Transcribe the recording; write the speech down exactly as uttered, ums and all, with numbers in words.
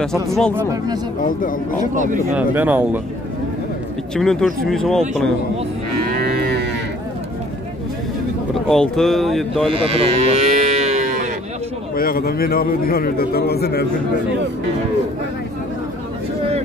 Sattınız mı, aldınız mı? Aldı, aldı. Ha, ben aldı. iki milyon dört yüz ming so'm olibdilar. Bir olti yetti oylik atrofida. Bayağı da beni alıyor diyor orada darvozani oldida.